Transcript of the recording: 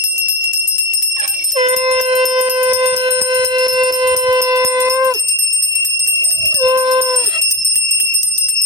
(no speech)